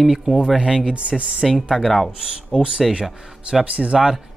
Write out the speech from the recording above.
Com overhang de 60 graus, ou seja, você vai precisar